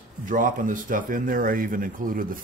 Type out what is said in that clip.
Dropping the stuff in there, I even included the